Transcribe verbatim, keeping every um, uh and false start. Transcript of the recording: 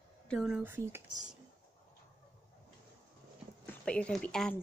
Don't know if you can see. But you're gonna be adding.